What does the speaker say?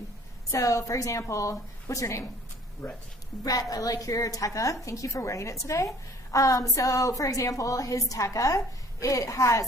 So, for example, what's your name? Rhett. Rhett, I like your Tekka. Thank you for wearing it today. So, for example, his Tekka, it has